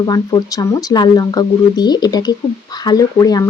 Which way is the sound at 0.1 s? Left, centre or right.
Centre.